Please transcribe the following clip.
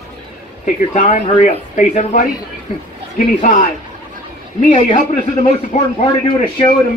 Take your time, hurry up. Face everybody. Give me five. Mia, you're helping us with the most important part of doing a show at a